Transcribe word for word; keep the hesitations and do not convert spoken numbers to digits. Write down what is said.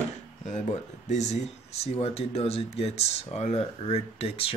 Uh, but busy. See what it does, it gets all that red texture.